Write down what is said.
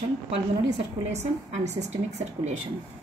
Pulmonary circulation and systemic circulation.